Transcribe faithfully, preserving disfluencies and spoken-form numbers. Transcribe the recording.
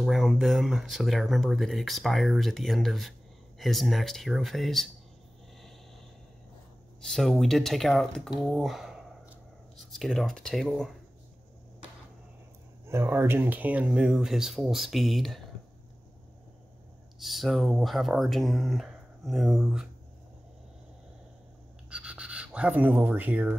Around them so that I remember that it expires at the end of his next hero phase. So we did take out the ghoul. So let's get it off the table. Now Arjun can move his full speed. So we'll have Arjun move. We'll have him move over here.